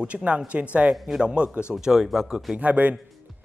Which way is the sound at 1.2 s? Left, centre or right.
Right.